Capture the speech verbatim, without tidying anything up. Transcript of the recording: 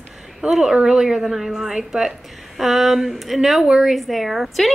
A little earlier than I like, but um, no worries there. So anyway,